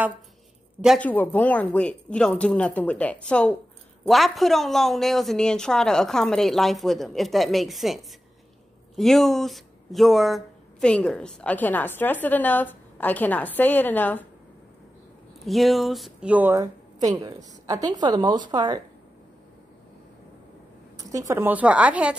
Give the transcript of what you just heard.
That you were born with, you don't do nothing with that. So why put on long nails and then try to accommodate life with them, if that makes sense? Use your fingers. I cannot stress it enough. I cannot say it enough. Use your fingers. I think for the most part, I've had